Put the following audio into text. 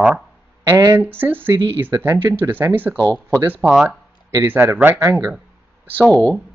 And since CD is the tangent to the semicircle, for this part, it is at a right angle. So,